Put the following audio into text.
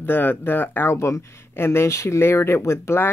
the album, and then she layered it with black.